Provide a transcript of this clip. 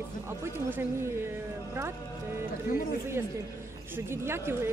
А потім уже мій брат вияснив, що дід Яків.